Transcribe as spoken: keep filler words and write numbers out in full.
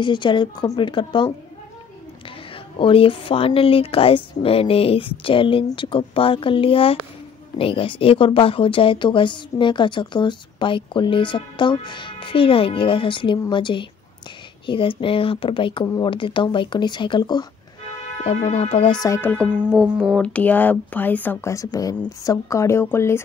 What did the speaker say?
इस चैलेंज को कंप्लीट कर पाऊँ। और ये फाइनली गाइस मैंने इस चैलेंज को पार कर लिया है। नहीं गाइस एक और बार हो जाए तो गाइस मैं कर सकता हूँ, इस बाइक को ले सकता हूँ, फिर आएंगे गाइस असली मज़े। ये गाइस मैं यहाँ पर बाइक को मोड़ देता हूँ, बाइक को नहीं साइकिल को। यार मैंने यहाँ पर गाइस साइकिल को वो मोड़ दिया है भाई साहब। गाइस मैं सब गाड़ियों को ले।